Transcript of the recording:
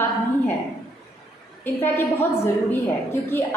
बात नहीं है, इनफैक्ट ये बहुत ज़रूरी है, क्योंकि।